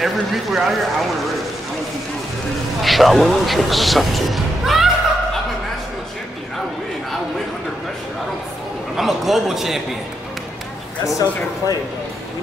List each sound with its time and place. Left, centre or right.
0.0 s speech: centre
2.8 s speech: centre
8.9 s speech: centre
11.1 s speech: left